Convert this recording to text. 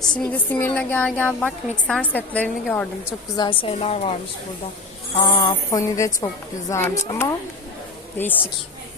Şimdi Simirna gel gel bak, mikser setlerini gördüm. Çok güzel şeyler varmış burada. Aa, pony de çok güzelmiş ama değişik.